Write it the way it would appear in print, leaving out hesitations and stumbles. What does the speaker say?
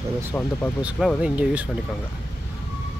So அந்த பர்பஸ்க்குலாம் வந்து இங்கே யூஸ் பண்ணிக்குவாங்க.